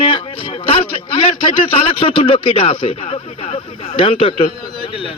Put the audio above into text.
তার ইয়ের চাইতে চালাক চতুর লোক কিটা আছে দেন তো একটু।